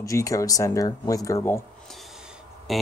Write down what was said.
Gcode sender with Grbl.